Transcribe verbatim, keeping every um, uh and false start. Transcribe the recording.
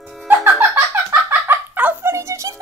How funny did you